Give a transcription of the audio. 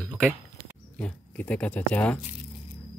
Oke. Ya, kita ikat saja.